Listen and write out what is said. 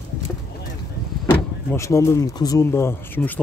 Машинанын кузовунда жумуштар.